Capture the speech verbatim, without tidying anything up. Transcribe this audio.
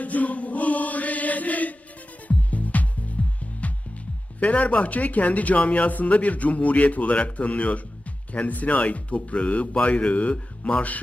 Cumhuriyeti. Fenerbahçe kendi camiasında bir cumhuriyet olarak tanınıyor. Kendisine ait toprağı, bayrağı, marşı,